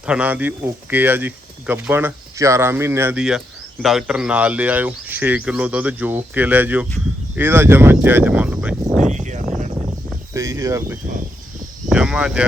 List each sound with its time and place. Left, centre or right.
0.0 s speech: centre
9.1 s a sound: right
10.3 s speech: centre
11.9 s cricket: centre